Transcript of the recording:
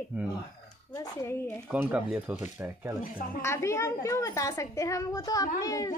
बस यही है। कौन काबिलियत हो सकता है, क्या लगता है? अभी हम क्यों बता सकते हैं, हम वो तो अपने।